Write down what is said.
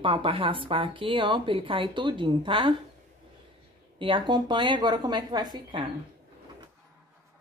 Pau pra raspar aqui, ó, pra ele cair tudinho, tá? E acompanha agora como é que vai ficar.